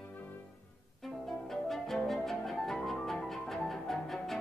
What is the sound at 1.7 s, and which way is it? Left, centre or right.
Music, centre.